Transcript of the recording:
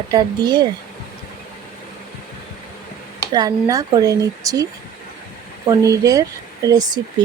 Butter দিয়ে রান্না করে নিচ্ছি পনিরের রেসিপি।